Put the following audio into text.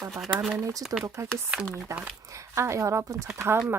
마감은 해주도록 하겠습니다. 아, 여러분 저 다음